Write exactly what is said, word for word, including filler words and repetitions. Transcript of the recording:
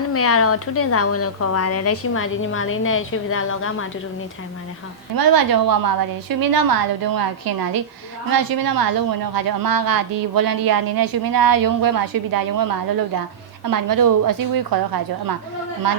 နာမည်ကတော့ထူးတင်စာဝင်လို့ခေါ်ပါတယ်လက်ရှိမှာဒီညီမလေးနဲ့ရွှေပြည်သာလောကမှာအတူတူနေထိုင်ပါတယ်ဟုတ် ညီမတို့ကကျွန်တော်ဟိုမှာပါတယ်ရွှေမင်းသားမှာလို့တုန်းကခင်တာလေ။ညီမရွှေမင်းသားမှာအလုပ်ဝင်တော့ခါကျတော့အမကဒီ volunteer အနေနဲ့ရွှေမင်းသားရုံးခွဲမှာရွှေပြည်သာရုံးခွဲမှာအလုပ်လုပ်တာ။အမညီမတို့အစည်းအဝေးခေါ်တော့ခါကျတော့အမအမ။